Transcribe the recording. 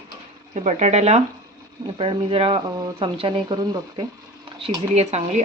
ते बटाट्याला पण मी जरा चमच्याने करून बघते, शिजली आहे चांगली.